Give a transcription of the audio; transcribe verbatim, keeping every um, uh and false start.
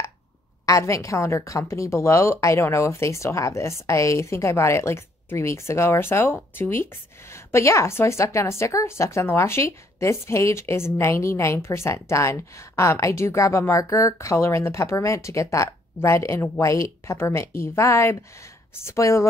Advent Calendar Company below. I don't know if they still have this. I think I bought it like three weeks ago or so, two weeks. But yeah, so I stuck down a sticker, stuck down the washi. This page is ninety-nine percent done. Um, I do grab a marker, color in the peppermint to get that red and white peppermint-y vibe. Spoiler